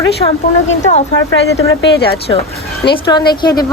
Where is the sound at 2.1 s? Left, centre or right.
Left.